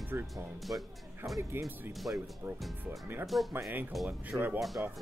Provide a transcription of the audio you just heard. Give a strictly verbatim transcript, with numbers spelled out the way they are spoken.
Injury prone, but how many games did he play with a broken foot? I mean, I broke my ankle, and I'm sure I walked off.